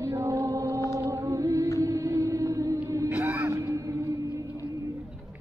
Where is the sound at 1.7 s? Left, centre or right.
Right.